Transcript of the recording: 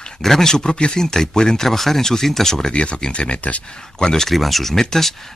Graben su propia cinta y pueden trabajar en su cinta sobre 10 o 15 metas. Cuando escriban sus metas,